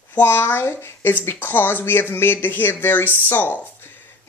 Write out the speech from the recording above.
Why? It's because we have made the hair very soft.